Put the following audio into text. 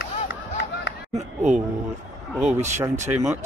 Oh, he's shown too much.